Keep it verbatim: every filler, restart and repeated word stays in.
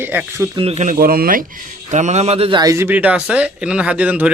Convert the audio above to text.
এক সুত কিন্তু এখানে গরম নাই। তার মানে আমাদের যে আইজিবিটা আছে, এখানে হাত দিয়ে ধরে।